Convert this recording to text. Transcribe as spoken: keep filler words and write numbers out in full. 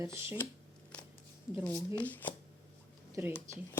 Перший, другий, третій.